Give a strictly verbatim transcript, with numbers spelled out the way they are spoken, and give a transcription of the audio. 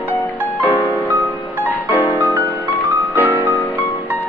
(no speech)